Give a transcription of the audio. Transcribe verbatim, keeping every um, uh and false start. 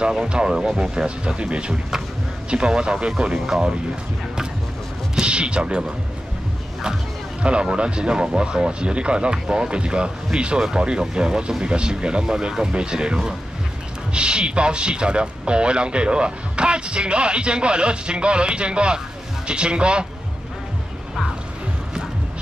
早讲透落，我无病是绝对袂出去。这摆我头家个人交你，四十粒啊！啊，若无咱真正嘛无法度啊！是啊，你敢会当帮我加一个绿色的保丽龙起来，我准备共收起来，咱莫免讲买一个落啊。四包四十粒，五个人加落啊，开一千落啊，一千块落，一千块落，一千块，一千块。